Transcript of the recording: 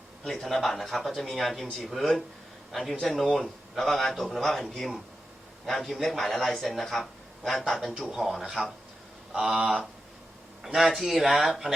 ผลิตธนบัตรนะครับ ก็จะมีงานพิมพ์สีพื้น งานพิมพ์เส้นนูน แล้วก็งานตรวจคุณภาพแผ่นพิมพ์ งานพิมพ์เลขหมายและลายเซ็นนะครับ งานตัดบรรจุห่อนะครับ หน้าที่และแผน